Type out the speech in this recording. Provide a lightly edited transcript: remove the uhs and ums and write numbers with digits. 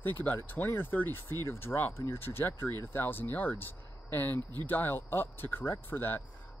Think about it, 20 or 30 feet of drop in your trajectory at 1,000 yards, and you dial up to correct for that.